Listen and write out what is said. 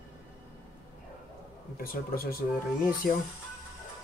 Empezó el proceso de reinicio.